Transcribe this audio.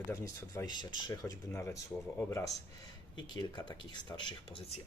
Wydawnictwo 23, choćby nawet Słowo Obraz i kilka takich starszych pozycji.